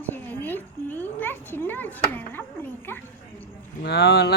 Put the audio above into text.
நீ சின்ன வயசுல என்ன பண்ணிருக்க? நான்லாம்.